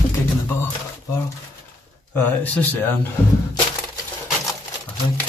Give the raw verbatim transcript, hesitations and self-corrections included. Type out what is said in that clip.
Kicking the ball. Barrel. Right, is this the end? I think.